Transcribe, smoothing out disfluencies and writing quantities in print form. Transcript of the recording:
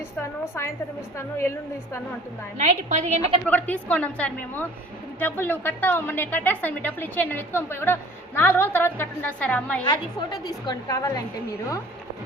ఇస్తాను, సాయంత్రం ఇస్తాను, ఎల్లుండి ఇస్తాను అంటుంది ఆయన. నైట్ 10 గంటలకి కూడా తీసుకున్నాం సార్ మేము. డబ్బులు నువ్వు కట్టావమ్మా, నేను కట్టేస్తాను, మీ డబ్బులు ఇచ్చేయండి, నేను ఎత్తుకొని పోయి కూడా 4 రోజుల తర్వాత కట్టుండారు సార్ అమ్మాయి. అది ఫోటో తీసుకోండి కావాలంటే మీరు.